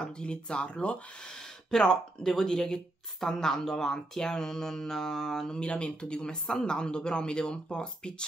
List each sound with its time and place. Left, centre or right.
0.0 s a woman's voice: left
5.6 s speech: left